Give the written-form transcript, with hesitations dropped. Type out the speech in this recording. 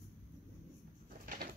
(no speech)